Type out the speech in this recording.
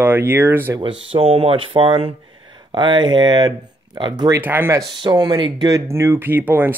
Years. It was so much fun. I had a great time. Met so many good new people and